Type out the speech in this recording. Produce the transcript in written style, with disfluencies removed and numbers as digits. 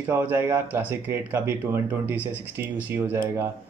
का हो जाएगा, क्लासिक क्रेट का भी 120 से 60 UC हो जाएगा।